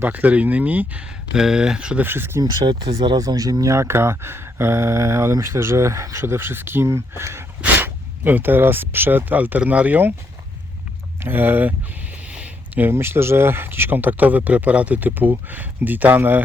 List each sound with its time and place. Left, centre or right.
0.0 s speech: right
1.3 s speech: centre
2.0 s speech: right
3.2 s speech: right
7.6 s speech: right
11.2 s speech: right
12.3 s a sound: right
12.9 s speech: right